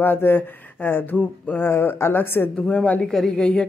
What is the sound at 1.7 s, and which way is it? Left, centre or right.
Speech, left.